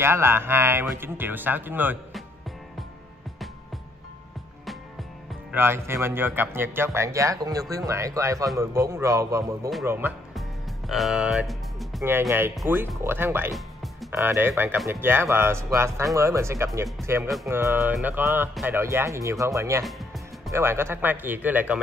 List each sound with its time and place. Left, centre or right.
0.0 s speech: centre
5.5 s speech: centre